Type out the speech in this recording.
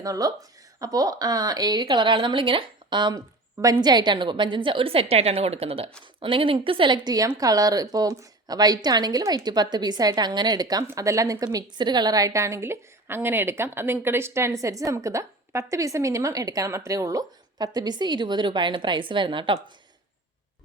വരുന്നുള്ളൂ. അപ്പോൾ 7 കളറാണ് നമ്മളിങ്ങനെ ബഞ്ചായിട്ടാണ്, ബഞ്ചെന്ന് വെച്ചാൽ ഒരു സെറ്റായിട്ടാണ് കൊടുക്കുന്നത്. ഒന്നെങ്കിൽ നിങ്ങൾക്ക് സെലക്ട് ചെയ്യാം കളർ. ഇപ്പോൾ വൈറ്റ് ആണെങ്കിൽ വൈറ്റ് 10 പീസായിട്ട് അങ്ങനെ എടുക്കാം. അതല്ല നിങ്ങൾക്ക് മിക്സ്ഡ് കളറായിട്ടാണെങ്കിൽ അങ്ങനെ എടുക്കാം. അത് നിങ്ങളുടെ ഇഷ്ടം അനുസരിച്ച് നമുക്കിത് 10 പീസ് മിനിമം എടുക്കണം, അത്രയേ ഉള്ളൂ. 10 പീസ് 20 രൂപയാണ് പ്രൈസ് വരുന്നത് കേട്ടോ.